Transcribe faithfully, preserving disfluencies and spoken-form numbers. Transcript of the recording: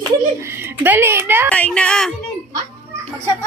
Dali na. Ay na.